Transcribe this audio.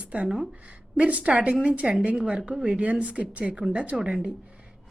మీరు స్టార్టింగ్ నుంచి ఎండింగ్ వరకు వీడియోని స్కిప్ చేయకుండా చూడండి.